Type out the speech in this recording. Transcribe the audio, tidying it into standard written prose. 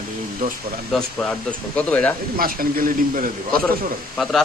10 পর 8। 10 পর, 8-10 পর। কত ভাই এটা? এই মাসখানেক গেলে ডিম পেড়ে দেবো। কত? 800 টাকা। মাত্র।